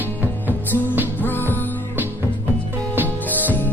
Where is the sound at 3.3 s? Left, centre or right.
Left.